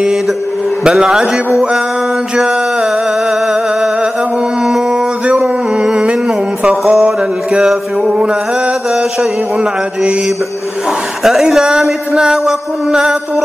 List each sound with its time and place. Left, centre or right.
0.8 s mantra: centre
5.4 s music: centre
6.9 s mantra: centre
11.2 s mantra: centre